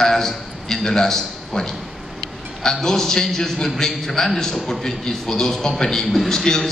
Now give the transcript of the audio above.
Has in the last 20. And those changes will bring tremendous opportunities for those companies with the skills.